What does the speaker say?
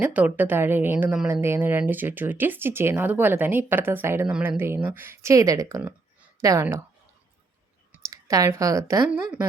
തൊട്ട് താഴെ വീണ്ടും നമ്മൾ എന്ത് ചെയ്യുന്നു, രണ്ട് ചുറ്റി ചുറ്റി സ്റ്റിച്ച് ചെയ്യുന്നു. അതുപോലെ തന്നെ ഇപ്പുറത്തെ സൈഡ് നമ്മൾ എന്ത് ചെയ്യുന്നു, ചെയ്തെടുക്കുന്നു. ഇതാ കണ്ടോ, താഴ്ഭാഗത്ത് നിന്ന്.